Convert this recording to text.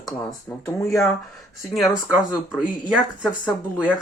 Класно. Тому я сьогодні розказую про як це все було, як.